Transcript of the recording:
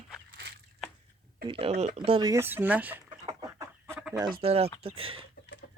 Darı yesinler. Biraz dar attık.